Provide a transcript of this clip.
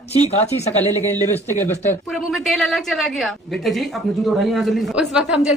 छी खाची सकल है, लेकिन लिपस्टिक लिपस्टिक पूरे मुंह में तेल अलग चला गया। बेटा जी अपने जूते उठाइए यहाँ जल्दी। उस वक्त हम।